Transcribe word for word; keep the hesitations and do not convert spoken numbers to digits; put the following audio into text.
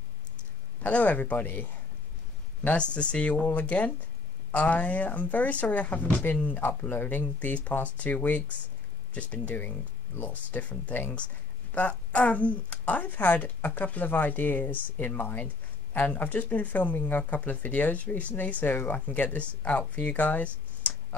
Hello everybody, nice to see you all again. I am very sorry I haven't been uploading these past two weeks, just been doing lots of different things, but um, I've had a couple of ideas in mind, and I've just been filming a couple of videos recently so I can get this out for you guys.